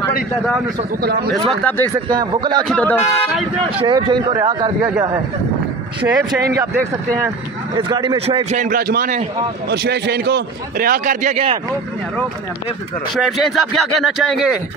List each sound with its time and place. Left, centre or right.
1.5 s speech: centre
2.0 s a man's voice: centre
2.7 s speech: centre
3.8 s a man's voice: centre
6.3 s a man's voice: centre
7.9 s a man's voice: centre
13.1 s speech: centre